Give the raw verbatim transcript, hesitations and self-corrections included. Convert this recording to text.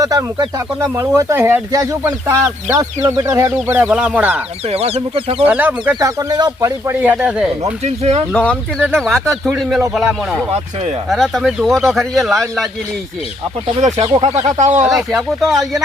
તાર મુકેશ ઠાકોરને મળવું હોય તો હેડ થયા છું, પણ તાર દસ કિલોમીટર હેડવું પડે ભલા મોડા. એમ તો એવા છે મુકેશ ઠાકોર? એટલે મુકેશ ઠાકોર ને તો પડી પડી હેડે છે. નોમચીન છે એમ? નોમચીન એટલે વાત જ છોડી મેલો ભલા મોડા. શું વાત છે યાર! અરે તમે જુઓ તો ખરી, જે લાઈન લાગેલી છે. આ પણ તમે તો શેગો ખાતા ખાતા આવો. એટલે શેગો તો.